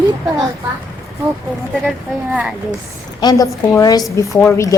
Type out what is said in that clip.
Hindi pa. Opo, matagal pa yung aalis. And of course, before we get